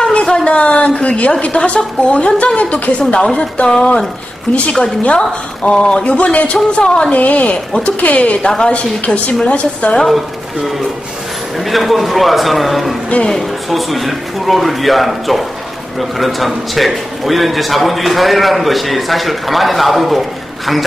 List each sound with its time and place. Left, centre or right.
0.0 s a sound: left
0.5 s a woman's voice: left
4.5 s a woman's voice: left
5.0 s speech: left
7.1 s a woman's voice: left
8.4 s speech: centre
8.6 s a woman's voice: left
11.5 s a man's voice: centre
13.2 s speech: centre
13.7 s a man's voice: centre